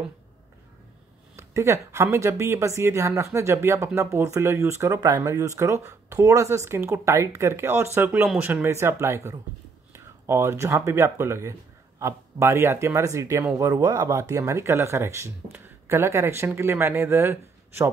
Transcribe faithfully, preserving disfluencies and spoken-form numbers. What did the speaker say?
ठीक है। हमें जब भी ये बस ये ध्यान रखना, जब भी आप अपना पोर फिलर यूज़ करो, प्राइमर यूज़ करो, थोड़ा सा स्किन को टाइट करके और सर्कुलर मोशन में इसे अप्लाई करो, और जहाँ पे भी आपको लगे। अब बारी आती है हमारा C T M over हुआ, अब आती है हमारी colour correction. Colour correction के लिए मैंने इधर शॉप।